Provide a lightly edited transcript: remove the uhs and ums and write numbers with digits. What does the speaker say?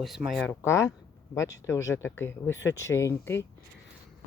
Ось моя рука, бачите, вже такий височенький.